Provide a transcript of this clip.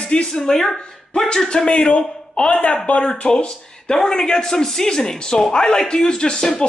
Decent layer. Put your tomato on that buttered toast. Then we're gonna get some seasoning. So I like to use just simple